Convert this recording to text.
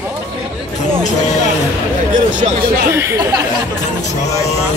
Get a shot, get a shot.